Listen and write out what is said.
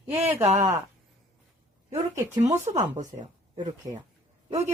얘가 요렇게 뒷모습 안 보세요. 요렇게요. 여기.